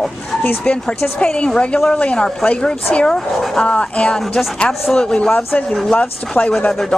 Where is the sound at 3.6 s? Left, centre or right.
Left.